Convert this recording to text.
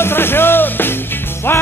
Traición.